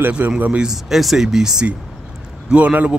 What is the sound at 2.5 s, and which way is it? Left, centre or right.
Speech, right.